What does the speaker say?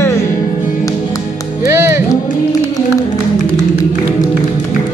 Yeah.